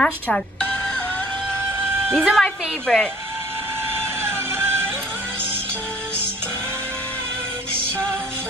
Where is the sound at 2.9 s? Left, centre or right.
Centre.